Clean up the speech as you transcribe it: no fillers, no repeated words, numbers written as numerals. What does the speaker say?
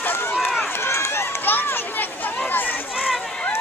Don't take.